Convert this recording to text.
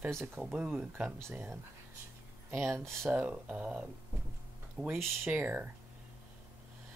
Physical woo-woo comes in. And so we share.